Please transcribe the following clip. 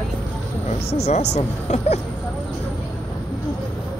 This is awesome.